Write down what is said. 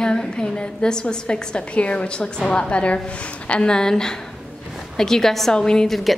Haven't painted. This was fixed up here, which looks a lot better. And then, like you guys saw, we needed to get